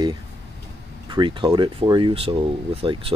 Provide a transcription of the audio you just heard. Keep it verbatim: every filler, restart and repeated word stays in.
Pre-coat it for you, so with like so.